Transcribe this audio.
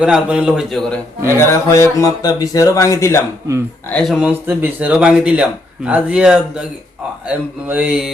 আঁর বইনর লই হইজ্জা গরে। এগারে হয়েক মাত্রা বিচারও ভাঙি দিলাম। এই সমস্ত বিচারও ভাঙি দিলাম। আজিয়া এই।